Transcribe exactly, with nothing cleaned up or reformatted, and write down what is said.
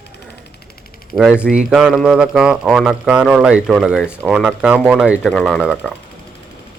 Guys, ഈ കാണുന്നതൊക്കെ ഉണക്കാനുള്ള ഐറ്റമാണ് ഗൈസ്. ഉണക്കാൻ പോണ ഐറ്റങ്ങളാണ് ഇതൊക്കെ.